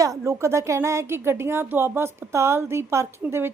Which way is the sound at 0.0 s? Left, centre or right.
Right.